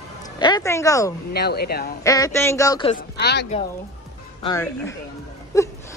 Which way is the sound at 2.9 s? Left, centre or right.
Left.